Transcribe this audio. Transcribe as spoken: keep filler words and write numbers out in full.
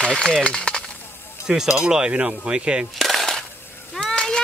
หอยแครงซื้อสองร้อยพี่น้องหอยแครง